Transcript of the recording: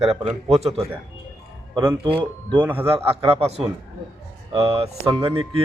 शेतकऱ्यापर्यंत पोहोचत होत्या. परंतु 2011पासून संगणकीय.